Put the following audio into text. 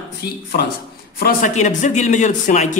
في فرنسا. فرنسا كاينه بزاف ديال المجالات الصناعية.